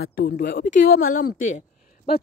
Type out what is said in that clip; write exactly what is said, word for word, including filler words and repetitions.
Matondo obiki yo malamu te.